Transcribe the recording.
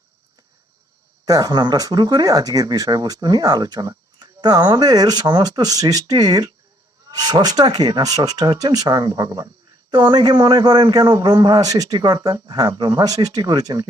তো এখন আমরা শুরু করি আজকের বিষয়বস্তু নিয়ে আলোচনা। তো আমাদের সমস্ত সৃষ্টির স্রষ্টা কে? না, স্রষ্টা হচ্ছেন স্বয়ং ভগবান। তো অনেকে মনে করেন কেন ব্রহ্মা সৃষ্টিকর্তা? হ্যাঁ, ব্রহ্মা সৃষ্টি করেছেন।